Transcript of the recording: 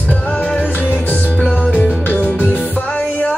Stars exploding, we'll be fire.